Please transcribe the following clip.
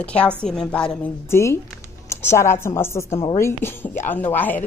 Calcium and vitamin D. Shout out to my sister Marie. Y'all know I had